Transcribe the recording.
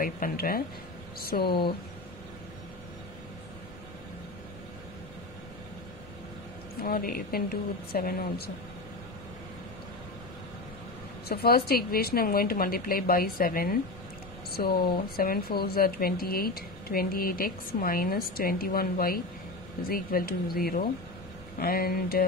Try பண்றேன். So or you can do with 7 also. So first equation I'm going to multiply by 7. So 7 4s are 28, 28x minus 21y is equal to 0, and